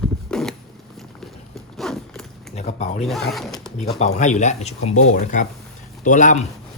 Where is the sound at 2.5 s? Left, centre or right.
Left.